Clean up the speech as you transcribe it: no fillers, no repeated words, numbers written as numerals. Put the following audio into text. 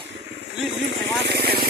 ลื่นลื่นไปว่าแต่เต็ม